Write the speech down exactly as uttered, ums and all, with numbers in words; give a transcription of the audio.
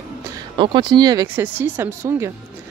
On continue avec celle-ci, Samsung.